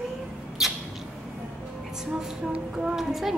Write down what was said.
It smells so good. It's like